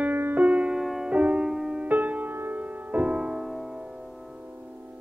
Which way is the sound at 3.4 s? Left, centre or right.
Centre.